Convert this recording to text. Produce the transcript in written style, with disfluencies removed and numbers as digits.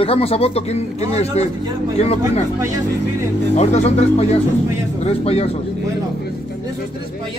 Dejamos a voto, ¿quién lo opina? Ahorita son tres payasos. Tres payasos. Bueno, de esos tres payasos.